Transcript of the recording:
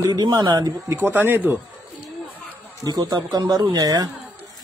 Di mana? Di kotanya itu? Di kota Pekanbarunya ya.